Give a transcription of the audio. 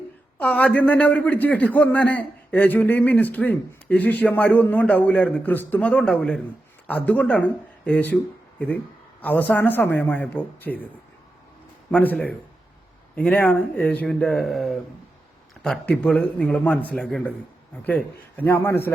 ആദ്യം തന്നെ അവർ പിടിച്ചു കെട്ടി കൊന്നനെ. യേശുവിന്റെ ഈ മിനിസ്ട്രിയും ഈ ശിഷ്യന്മാരും ഒന്നും ഉണ്ടാവൂലായിരുന്നു, ക്രിസ്തു മതം ഉണ്ടാവൂലായിരുന്നു. അതുകൊണ്ടാണ് യേശു ഇത് അവസാന സമയമായപ്പോൾ ചെയ്തത്. മനസ്സിലായോ? ഇങ്ങനെയാണ് യേശുവിന്റെ തട്ടിപ്പുകൾ നിങ്ങൾ മനസ്സിലാക്കേണ്ടത്. ഓക്കെ, ഞാൻ മനസ്സിലാക്കി.